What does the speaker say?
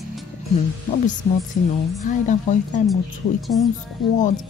No be small thing o. Hide am for inside motor, e come squat.